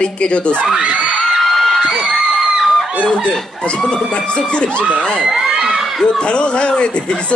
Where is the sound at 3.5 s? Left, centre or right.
Left.